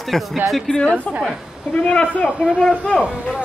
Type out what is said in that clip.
Tem que ser criança, pai. Comemoração, comemoração.